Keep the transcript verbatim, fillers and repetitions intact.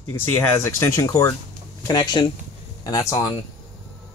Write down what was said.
You can see it has extension cord connection, and that's on.